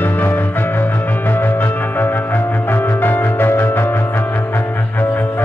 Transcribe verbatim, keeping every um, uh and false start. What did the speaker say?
(no speech)